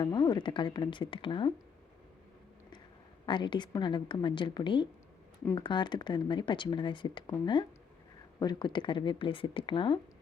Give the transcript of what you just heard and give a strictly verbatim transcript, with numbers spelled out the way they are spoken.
ஒரு தக்காளி பழம் சேர்த்துக்கலாம். அரை டீஸ்பூன் அளவுக்கு மஞ்சள் பொடி, உங்கள் காரத்துக்கு தகுந்த மாதிரி பச்சை மிளகாய் சேர்த்துக்கோங்க. ஒரு கொத்து கருவேப்பிலை சேர்த்துக்கலாம்.